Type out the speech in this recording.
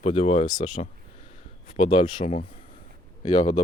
Сподіваюся, що в подальшому ягода.